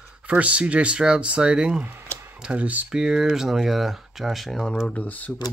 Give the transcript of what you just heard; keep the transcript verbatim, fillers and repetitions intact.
First C J Stroud sighting, Tyjae Spears, and then we got a Josh Allen Road to the Super